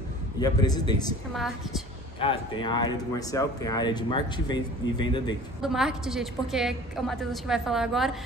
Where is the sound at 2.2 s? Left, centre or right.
Centre.